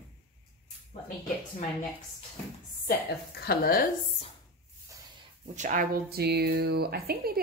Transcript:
Let me get to my next set of colors, which I will do, I think maybe